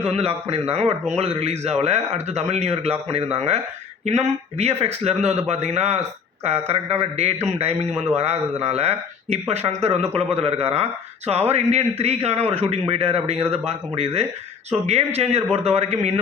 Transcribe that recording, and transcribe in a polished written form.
வந்து லாக் பண்ணியிருந்தாங்க. பட் பொங்கலுக்கு ரிலீஸ் ஆகலை. அடுத்து தமிழ் நியூ இயர்க்கு லாக் பண்ணியிருந்தாங்க. இன்னும் விஎஃப்எக்ஸ்லேருந்து வந்து பார்த்தீங்கன்னா கரெக்டான டேட்டும் டைமிங்கும் வந்து வராததுனால இப்போ சங்கர் வந்து குழப்பத்தில் இருக்காராம். ஸோ அவர் இந்தியன் 3க்கான ஒரு ஷூட்டிங் போயிட்டார் அப்படிங்கிறத பார்க்க முடியுது. So game changer பொறுத்த வரைக்கும் இன்னும்.